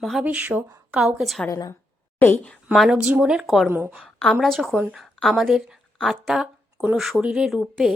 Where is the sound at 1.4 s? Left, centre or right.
Left.